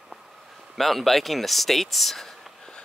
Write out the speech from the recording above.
Mountain biking the States.